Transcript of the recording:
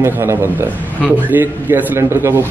में खाना बनता है, तो एक गैस सिलेंडर का वो।